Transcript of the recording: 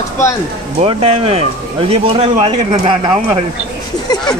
55। बहुत टाइम है। और ये बोल रहा है मैं बाद में नहाऊंगा।